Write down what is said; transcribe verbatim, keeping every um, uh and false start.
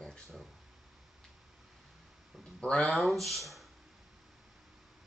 Next, though. The Browns.